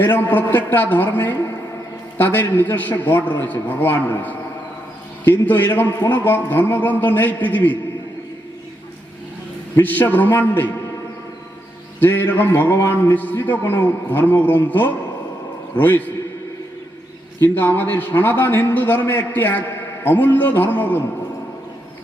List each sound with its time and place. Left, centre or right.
0.0 s a man's voice: left
9.8 s a man's voice: left
11.9 s a man's voice: left
17.4 s a man's voice: left